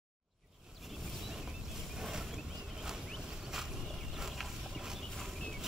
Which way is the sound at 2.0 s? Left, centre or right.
Centre.